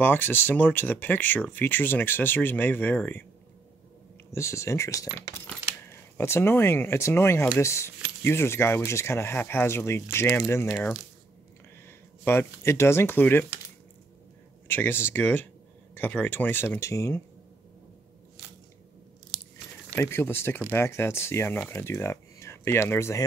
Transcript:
Box is similar to the picture. Features and accessories may vary. This is interesting. That's annoying. It's annoying how this user's guide was just kind of haphazardly jammed in there. But it does include it, which I guess is good. Copyright 2017. If I peel the sticker back, that's... yeah, I'm not going to do that. But yeah, and there's the